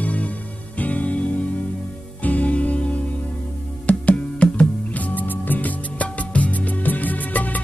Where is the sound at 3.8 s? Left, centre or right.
Left.